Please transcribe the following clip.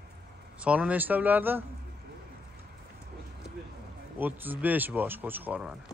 Soni nechta bularda? 35 bosh qo'chqor mana.